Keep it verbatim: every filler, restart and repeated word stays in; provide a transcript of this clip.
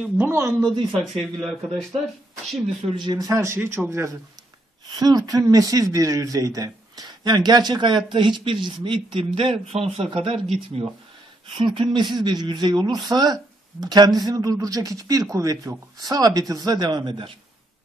Bunu anladıysak sevgili arkadaşlar, şimdi söyleyeceğimiz her şeyi çok güzel. Sürtünmesiz bir yüzeyde. Yani gerçek hayatta hiçbir cismi ittiğimde sonsuza kadar gitmiyor. Sürtünmesiz bir yüzey olursa kendisini durduracak hiçbir kuvvet yok. Sabit hızla devam eder.